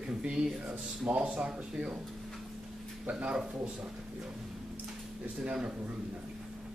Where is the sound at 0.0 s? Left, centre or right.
Right.